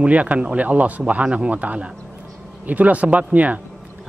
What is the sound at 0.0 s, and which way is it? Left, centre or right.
A man's voice, right.